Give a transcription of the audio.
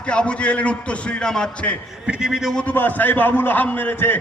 আবু জেহেলের উত্তরসূরিরা মারছে, পৃথিবীতে উতবা সাহেব আবু লাহাব মেরেছে।